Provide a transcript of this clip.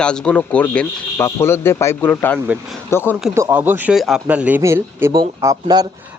কাজগুলো করবেন বা ফ্লোর দিয়ে পাইপগুলো টানবেন, তখন কিন্তু অবশ্যই আপনার লেভেল এবং আপনার